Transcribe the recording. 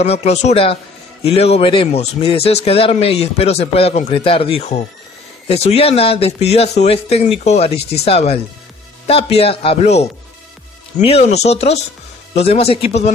Torneo clausura y luego veremos. Mi deseo es quedarme y espero se pueda concretar, dijo. El Sullana despidió a su ex técnico Aristizábal. Tapia habló. Miedo nosotros, los demás equipos van